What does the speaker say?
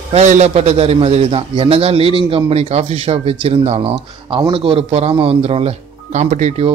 வேலையில்லா பட்டதாரி மாதிரி தான். என்னதான் leading company coffee shop வச்சுருந்தாலும் அவனுக்கு ஒரு பொறாமை வந்துடும்ல, காம்படிட்டிவாக.